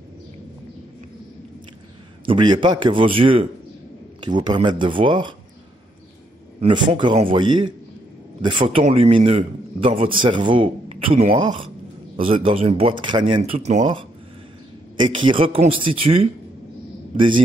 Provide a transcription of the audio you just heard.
N'oubliez pas que vos yeux qui vous permettent de voir ne font que renvoyer des photons lumineux dans votre cerveau tout noir, dans une boîte crânienne toute noire, et qui reconstituent des